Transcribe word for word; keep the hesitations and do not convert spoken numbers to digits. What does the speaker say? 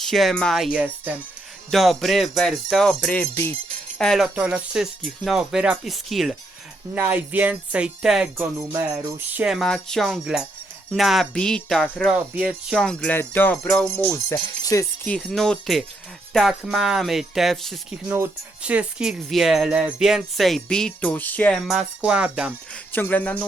Siema, jestem. Dobry wers, dobry beat. Elo to dla wszystkich, nowy rap i skill. Najwięcej tego numeru, siema ciągle. Na bitach robię ciągle dobrą muzę. Wszystkich nuty, tak mamy te wszystkich nut, wszystkich wiele, więcej bitu, siema składam. Ciągle na.